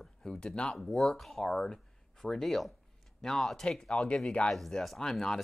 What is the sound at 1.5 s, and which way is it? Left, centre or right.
Speech, centre.